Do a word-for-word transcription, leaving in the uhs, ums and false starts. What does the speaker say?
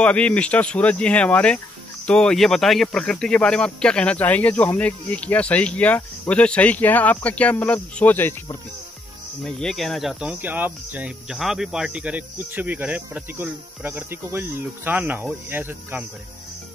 अभी मिस्टर सूरज जी हैं हमारे, तो ये बताएंगे प्रकृति के बारे में आप क्या कहना चाहेंगे, जो हमने ये किया सही किया, वो तो सही किया है, आपका क्या मतलब सोच है इसके प्रति? तो मैं ये कहना चाहता हूँ कि आप जहाँ भी पार्टी करें, कुछ भी करें, प्रतिकूल प्रकृति को कोई नुकसान ना हो, ऐसे काम करें।